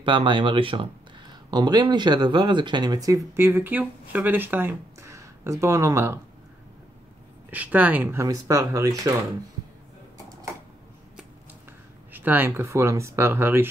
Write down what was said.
פעמיים הראשון. אומרים לי שהדבר הזה כשאני מציב P ו-Q שווה ל-2. אז בואו נאמר 2 המספר הראשון, 2 כפול המספר הראשון.